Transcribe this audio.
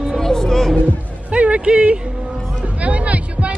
Hey Ricky. Really nice. You're buying.